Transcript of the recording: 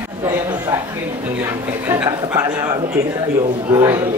Tak tepakne awakmu dhewe tak yo.